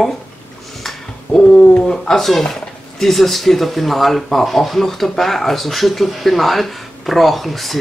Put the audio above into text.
Und also dieses Federpenal war auch noch dabei, also Schüttelpenal brauchen Sie.